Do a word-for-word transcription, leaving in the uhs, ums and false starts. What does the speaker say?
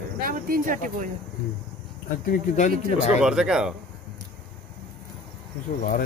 बाबु तिनचोटि गयो। तिमी जहिले किन? उसको घर चाहिँ कहाँ हो? उसको घर।